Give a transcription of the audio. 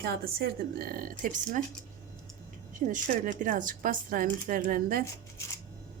Kağıdı serdim tepsime. Şimdi şöyle birazcık bastırayım üzerlerinden.